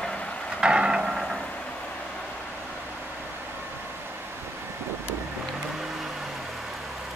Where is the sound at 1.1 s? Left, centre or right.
Centre.